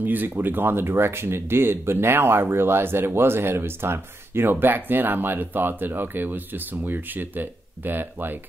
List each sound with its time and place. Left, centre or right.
0.0 s speech: right